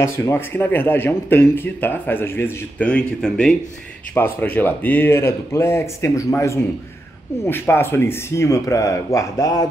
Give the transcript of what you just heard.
Aço inox, que na verdade é um tanque, tá? Faz às vezes de tanque também. Espaço para geladeira, duplex. Temos mais um espaço ali em cima para guardado.